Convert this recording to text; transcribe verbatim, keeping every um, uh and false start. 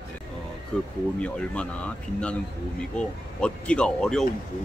어, 그 고음이 얼마나 빛나는 고음이고 얻기가 어려운 고음.